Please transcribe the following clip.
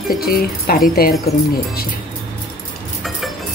त्याची पारी तयार करून घ्यायची.